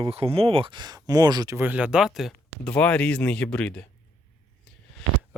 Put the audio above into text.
Умовах можуть виглядати два різні гібриди.